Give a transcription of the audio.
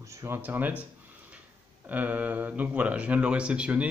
sur internet. Donc voilà, je viens de le réceptionner.